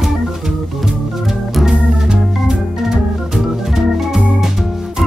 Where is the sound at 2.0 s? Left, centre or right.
Right.